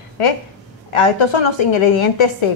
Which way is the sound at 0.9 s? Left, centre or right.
Left.